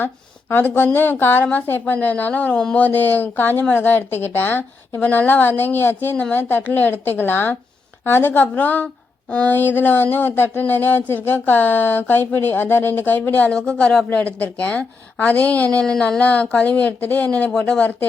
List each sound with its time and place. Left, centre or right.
0.0 s a woman's voice: left
13.5 s a woman's voice: centre